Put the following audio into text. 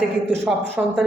কিন্তু সব সন্তান।